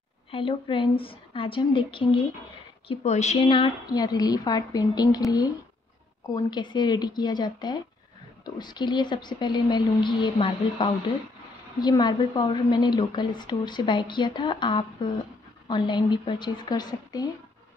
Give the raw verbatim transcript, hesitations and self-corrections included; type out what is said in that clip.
Hello friends, आज हम देखेंगे कि पर्शियन आर्ट या relief art painting के लिए कोन कैसे रेडी किया जाता है। तो उसके लिए सबसे पहले मैं लूँगी ये मार्बल पाउडर। ये मार्बल पाउडर मैंने लोकल स्टोर से बाय किया था, आप ऑनलाइन भी परचेज़ कर सकते हैं।